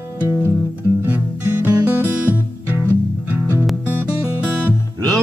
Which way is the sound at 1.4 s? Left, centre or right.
Right.